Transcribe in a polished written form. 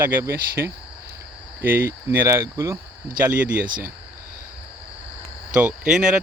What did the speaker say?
লাগাবে সে এই নেড়াগুলো জ্বালিয়ে দিয়েছে। তো এই নেড়া।